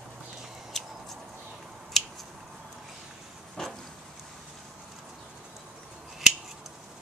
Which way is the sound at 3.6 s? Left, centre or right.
Centre.